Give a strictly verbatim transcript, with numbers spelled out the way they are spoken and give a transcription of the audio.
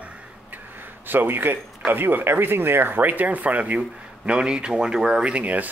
So you get a view of everything there, right there in front of you. No need to wonder where everything is.